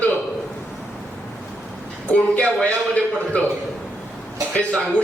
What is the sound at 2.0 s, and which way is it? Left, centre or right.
Speech, left.